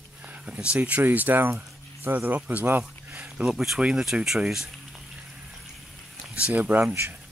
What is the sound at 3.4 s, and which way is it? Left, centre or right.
Speech, centre.